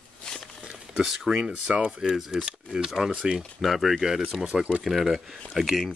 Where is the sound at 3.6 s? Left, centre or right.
Centre.